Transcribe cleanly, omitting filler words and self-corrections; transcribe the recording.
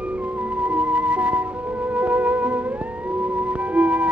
(no speech)